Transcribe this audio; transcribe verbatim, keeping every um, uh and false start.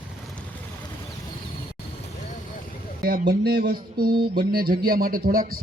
આ બંને વસ્તુ બંને જગ્યા માટે થોડાક.